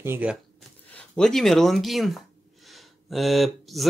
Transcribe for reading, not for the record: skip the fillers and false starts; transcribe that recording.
Книга. Владимир Лонгин.